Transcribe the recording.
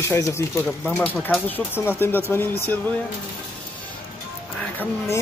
Scheiße, auf die ich Bock hab. Machen wir erstmal Kassensturz, nachdem da 20 investiert wurde. Ah, komm, nee.